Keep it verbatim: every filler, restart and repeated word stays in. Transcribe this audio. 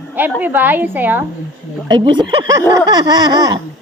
M P ba? Yun sa'yo? Ay, busa.